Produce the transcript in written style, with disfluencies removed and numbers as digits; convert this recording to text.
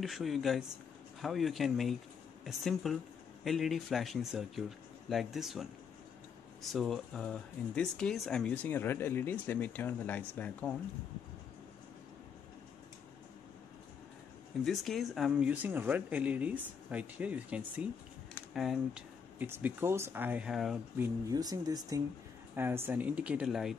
To show you guys how you can make a simple LED flashing circuit like this one. So in this case I'm using a red LEDs. Let me turn the lights back on. In this case I'm using red LEDs right here, you can see, and it's because I have been using this thing as an indicator light.